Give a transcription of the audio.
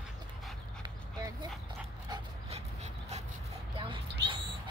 Baron, here. Down.